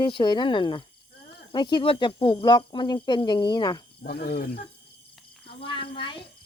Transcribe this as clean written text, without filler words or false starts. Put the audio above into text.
เฉยๆนั่นน่ะนะ ไม่คิดว่าจะปลูกล็อกมันยังเป็นอย่างนี้นะ บังเอิญ เอาวางไว้